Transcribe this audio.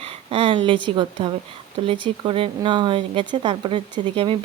লেচি করতে হবে। তো লেচি করে নেওয়া হয়ে গেছে। তারপরে হচ্ছে এদিকে আমি।